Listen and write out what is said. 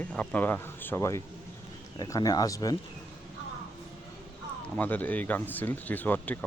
আপনারা সবাই এখানে আসবেন। আমাদের এই গাংচিল রিসোর্টটি।